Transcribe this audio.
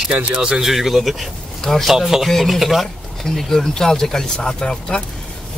İşkenceyi az önce uyguladık. Karşıda bir köyümüz var. Şimdi görüntü alacak Ali sağ tarafta.